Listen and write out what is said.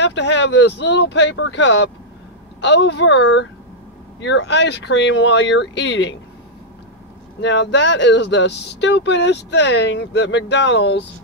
Have to have this little paper cup over your ice cream while you're eating. Now that is the stupidest thing that McDonald's